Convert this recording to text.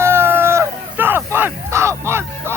Topon, Topon.